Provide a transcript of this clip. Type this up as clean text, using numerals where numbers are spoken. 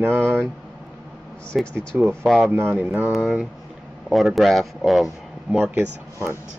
9, 62 of 599, autograph of Margus Hunt.